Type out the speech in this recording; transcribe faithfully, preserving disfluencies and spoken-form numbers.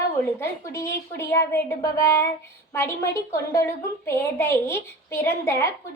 ஒழுகல் குடியைக் குடியாய் வேண்டுபவர். மடிமடி கொண்டொழுகும் பேதை பிறந்த குடி.